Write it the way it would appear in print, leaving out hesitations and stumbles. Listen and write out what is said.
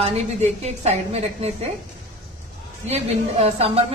पानी भी देखिए एक साइड में रखने से ये समर में।